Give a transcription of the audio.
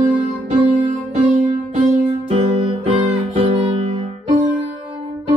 My name is Turaina.